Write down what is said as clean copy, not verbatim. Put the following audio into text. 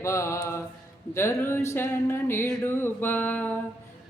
ಬಾ, ದರುಶನ ನೀಡು ಬಾ.